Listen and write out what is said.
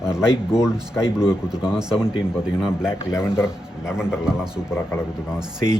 Light gold, sky blue கொடுத்துருக்காங்க. 17 பார்த்தீங்கன்னா black லெவண்டர்லலாம் சூப்பராக கலர் கொடுத்துருக்காங்க. சேஜ்.